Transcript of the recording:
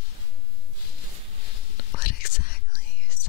What exactly you said.